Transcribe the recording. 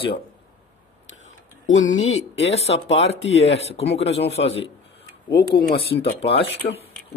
Ó, unir essa parte e essa. Como que nós vamos fazer? Ou com uma cinta plástica.